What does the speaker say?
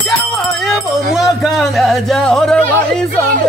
Ya nwaanyị bụ nwoke a na-eje ọrụ anyị.